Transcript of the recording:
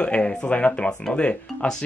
素材になってますので、足